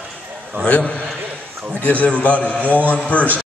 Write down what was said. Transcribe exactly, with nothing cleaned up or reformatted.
Well, I guess everybody's one person.